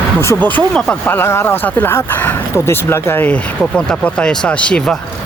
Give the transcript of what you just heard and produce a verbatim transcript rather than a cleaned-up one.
Buso-buso, mapagpalang araw sa atin lahat. To this vlog ay pupunta po tayo sa Shiva.